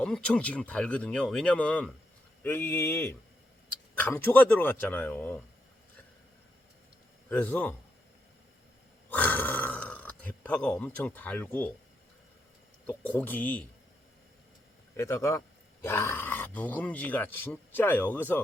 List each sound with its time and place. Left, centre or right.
0.0 s speech: centre
7.3 s speech: centre
9.0 s speech: centre
12.9 s speech: centre
14.9 s speech: centre